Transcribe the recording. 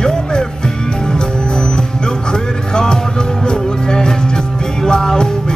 Your bare feet. No credit card, no roll of cash, just BYOB.